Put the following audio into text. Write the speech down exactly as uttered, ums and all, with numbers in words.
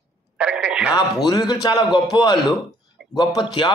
కరెక్టే. నా పూర్వీకులు చాలా గొప్పవాళ్ళు, గొప్ప త్యాగ.